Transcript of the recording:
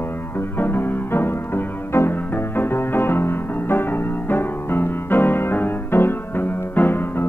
(no speech)